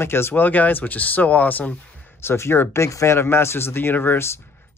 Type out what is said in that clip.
As well, guys, which is so awesome. So if you're a big fan of Masters of the Universe,